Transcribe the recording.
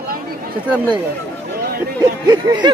ᱥᱮ ᱪᱮᱫ ᱮᱢ ᱞᱟᱹᱭᱮᱜᱼᱟ?